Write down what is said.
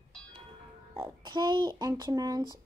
Okay, Endermans.